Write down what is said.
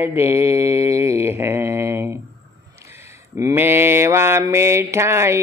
दे हैं। मेवा मिठाई।